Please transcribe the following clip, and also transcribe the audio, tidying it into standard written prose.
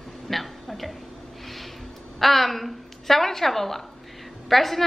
No, okay. So I want to travel a lot. Bryson and